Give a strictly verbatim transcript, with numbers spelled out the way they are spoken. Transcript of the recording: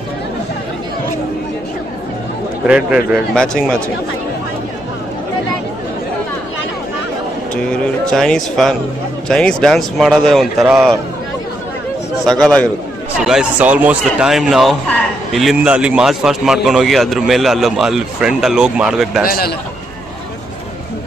Red red red matching matching. Chinese fan, Chinese dance ಮಾಡೋದೇ ಒಂಥರ ಸಖತ್ತಾಗಿರುತ್ತೆ. So guys, it's almost the time ನಾವು ಇಲ್ಲಿಂದ ಅಲ್ಲಿಗೆ ಮಾರ್ಚ್ ಫಾಸ್ಟ್ ಮಾಡ್ಕೊಂಡು ಹೋಗಿ ಅದ್ರ ಮೇಲೆ ಅಲ್ಲಿ ಅಲ್ಲಿ ಫ್ರಂಟ್ ಅಲ್ಲಿ ಹೋಗಿ ಮಾಡ್ಬೇಕು ಡ್ಯಾನ್ಸ್.